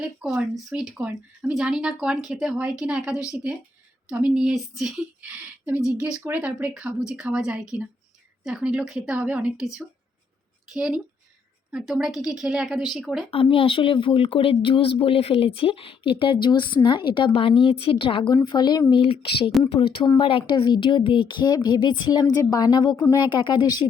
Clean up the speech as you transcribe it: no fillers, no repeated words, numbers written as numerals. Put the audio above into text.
Corn, sweet corn. আমি জানি না কর্ন খেতে হয় কি না একাদশীতে, তো আমি নিয়ে এসেছি। তো আমি জিজ্ঞেস করে তারপরে খাবো যে খাওয়া যায় কি না। তো এখন এগুলো খেতে হবে, অনেক কিছু খেয়ে নিই। আর তোমরা কী কী খেলে একাদশী করে? আমি আসলে ভুল করে জুস বলে ফেলেছি, এটা জুস না, এটা বানিয়েছি ড্রাগন ফলের মিল্কশেক। আমি প্রথমবার একটা ভিডিও দেখে ভেবেছিলাম যে বানাবো কোনো এক একাদশী।